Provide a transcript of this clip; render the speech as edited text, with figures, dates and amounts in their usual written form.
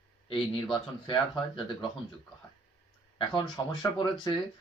এই নির্বাচন ফেয়ার হয়, যাতে গ্রহণযোগ্য হয়। এখন সমস্যা পড়েছে।